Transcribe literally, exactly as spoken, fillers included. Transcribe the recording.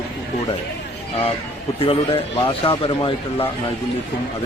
കൂടെ ആ, കുട്ടികളുടെ ഭാഷാപരമായിട്ടുള്ള നൈപുണ്യക്കും.